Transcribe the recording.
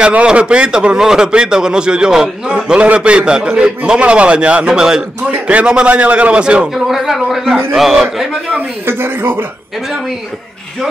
No lo repita, pero no lo repita porque no se oyó. No lo repita. No me la va a dañar, no me daña. Que no me daña la grabación. Que lo voy a arreglar, lo voy a arreglar. Ah, okay. Él me dio a mí. Él me dio a mí. Yo